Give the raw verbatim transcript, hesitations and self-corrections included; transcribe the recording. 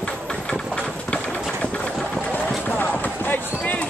Hey, Speedy.